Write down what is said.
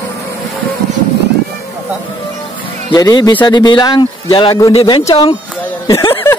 Jadi bisa dibilang Jalagundi bencong.